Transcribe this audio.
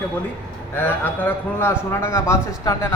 বলি, আপনারা খুলনা সোনাডাঙ্গা বাস স্ট্যান্ডে।